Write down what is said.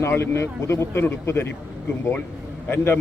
നാളിന് പുതുപുത്തനുടുപ്പ് ധരിക്കുമ്പോൾ എന്റെ.